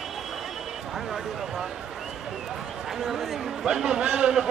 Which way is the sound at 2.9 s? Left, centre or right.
Centre.